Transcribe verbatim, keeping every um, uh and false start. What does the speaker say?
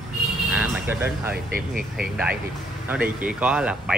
À, mà cho đến thời điểm hiện, hiện đại thì nó đi chỉ có là bảy.